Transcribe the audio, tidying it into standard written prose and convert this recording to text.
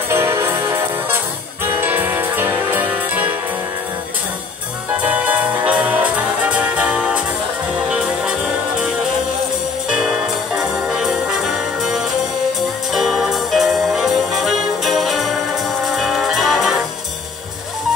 (no speech)